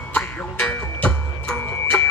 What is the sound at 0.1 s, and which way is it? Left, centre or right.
Music, left.